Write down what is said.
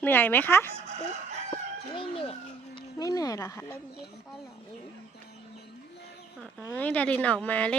เหนื่อยไหมคะ ไม่เหนื่อย ไม่เหนื่อยเหรอคะ เล่นเยอะตลอด เอ้ยดารินออกมาเล่น